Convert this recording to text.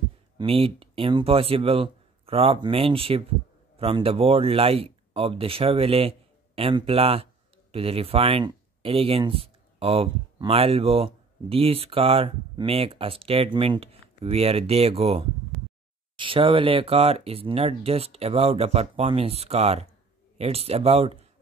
meet impossible craftsmanship. From the bold light of the Chevrolet Impala to the refined elegance of Malibu, these cars make a statement where they go. Chevrolet car is not just about a performance car, it's about